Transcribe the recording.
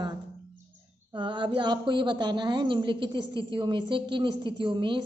अभी आपको ये बताना है निम्नलिखित स्थितियों में से किन स्थितियों में।